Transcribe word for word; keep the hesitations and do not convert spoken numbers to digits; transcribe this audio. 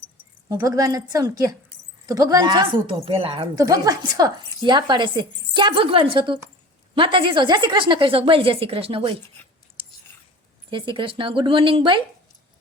હું ભગવાન જ છું ને કે તું ભગવાન છો? શું તો પેલા હારું. તું ભગવાન છો? યા પાડે છે. ક્યાં ભગવાન છો તું? માતાજી છો. જય શ્રી કૃષ્ણ કહીશો. બોલ જય શ્રી કૃષ્ણ, બોલ જય શ્રી કૃષ્ણ. ગુડ મોર્નિંગ બોલ.